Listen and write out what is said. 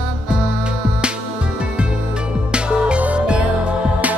芒。